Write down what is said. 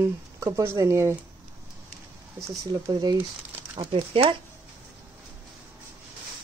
Copos de nieve. Eso sí lo podréis apreciar.